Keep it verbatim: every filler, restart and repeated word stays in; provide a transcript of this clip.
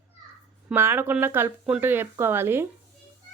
మాడకుండా కలుపుకుంటూ వేపుకోవాలి.